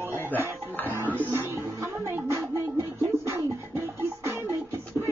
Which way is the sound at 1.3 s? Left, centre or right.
Right.